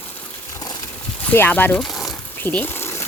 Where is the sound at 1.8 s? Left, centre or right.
Centre.